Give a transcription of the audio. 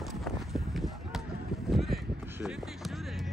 Shit.